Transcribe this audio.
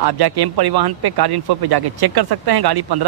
आप जाके एम परिवहन पे, कार इन्फो पे जाके चेक कर सकते हैं। गाड़ी 15।